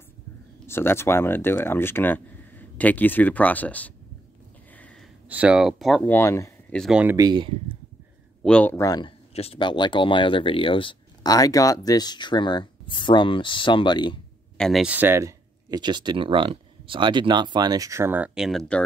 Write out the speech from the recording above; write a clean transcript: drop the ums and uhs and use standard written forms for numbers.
So that's why I'm going to do it. I'm just going to take you through the process. So part one is going to be, will it run? Just about like all my other videos. I got this trimmer from somebody and they said it just didn't run. So I did not find this trimmer in the dirt.